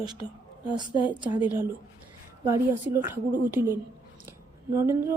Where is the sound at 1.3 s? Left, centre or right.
Centre.